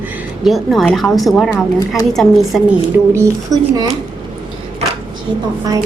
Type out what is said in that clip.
เยอะหน่อยแล้วเขารู้สึกว่าเราเนี่ยค่อนข้างที่จะมีเสน่ห์ดูดีขึ้นนะ โอเคต่อไป